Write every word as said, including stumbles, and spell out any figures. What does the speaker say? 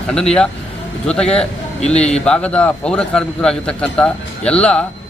ಖಂಡನೀಯ. ಜೊತೆಗೆ ಇಲ್ಲಿ ಈ ಭಾಗದ ಪೌರ ಕಾರ್ಮಿಕರಾಗಿರ್ತಕ್ಕಂಥ ಎಲ್ಲ.